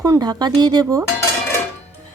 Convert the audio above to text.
ঢাকা দিয়ে দেব।